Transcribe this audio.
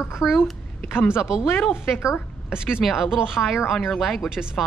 Crew. It comes up a little thicker, excuse me, a little higher on your leg, which is fine.